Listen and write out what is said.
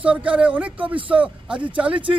ସରକାର ଅନେକ ବିଷୟ ଆଜି ଚାଲିଛି।